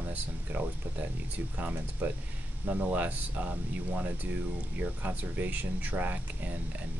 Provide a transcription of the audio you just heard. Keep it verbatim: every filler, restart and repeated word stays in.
This and could always put that in YouTube comments, but nonetheless, um, you want to do your conservation track and, and.